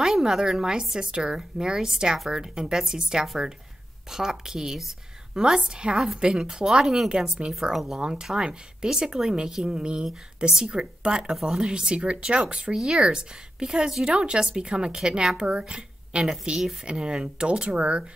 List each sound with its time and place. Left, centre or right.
0.0 s a woman's voice: centre